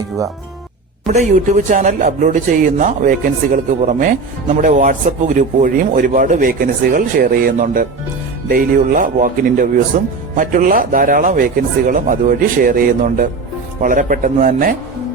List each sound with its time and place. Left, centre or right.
1.7 s speech: right